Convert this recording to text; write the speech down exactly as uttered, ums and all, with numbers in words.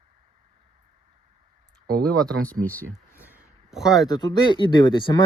Олива трансмісії. Пхаєте туди і дивитеся.